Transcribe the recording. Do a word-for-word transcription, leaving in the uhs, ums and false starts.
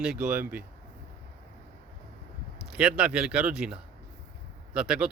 Gołębi. Jedna wielka rodzina. Dlatego.